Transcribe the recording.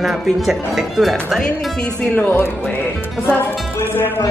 Una pinche arquitectura. Está bien difícil hoy, güey. O sea,